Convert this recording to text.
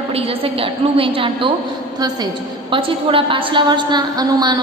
પડી જશે કે આટલું વેચાણ તો થશે જ. પછી થોડા પાછલા વર્ષના અનુમાનો.